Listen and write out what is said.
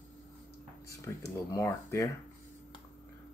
Just make a little mark there.